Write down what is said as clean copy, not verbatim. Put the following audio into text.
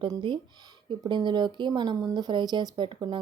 ఉంటుంది. ఇప్పుడు ఇందులోకి మనం ముందు ఫ్రై చేసి పెట్టుకున్నాం.